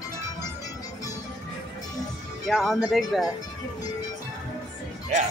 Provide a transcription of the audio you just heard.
Yeah, on the big bet. Yeah.